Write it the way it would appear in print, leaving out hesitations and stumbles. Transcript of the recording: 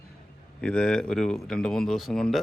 ഇത് ഒരു 2-3 ദിവസം കൊണ്ട്.